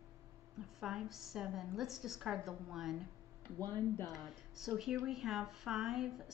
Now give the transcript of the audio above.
5, 7. Let's discard the 1. 1 dot. So here we have 5,